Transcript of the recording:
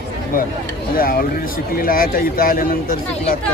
बरं, म्हणजे ऑलरेडी शिकलेला आहे का इथं आल्यानंतर शिकलात?